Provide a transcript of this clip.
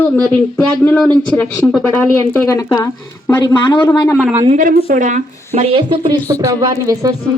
మరి నిత్యాగ్నిలో నుంచి రక్షింపబడాలి అంటే గనక మరి మానవులమైన మనమందరము కూడా మరి యేసుక్రీస్తు ప్రభువారిని.